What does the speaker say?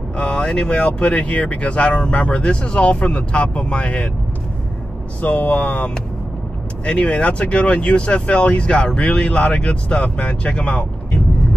Anyway, I'll put it here because I don't remember. This is all from the top of my head. So, anyway, that's a good one. USFL, he's got really a lot of good stuff, man. Check him out.